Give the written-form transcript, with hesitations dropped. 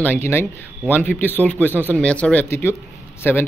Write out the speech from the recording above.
99, 150 solved questions on maths আৰু aptitude, 70।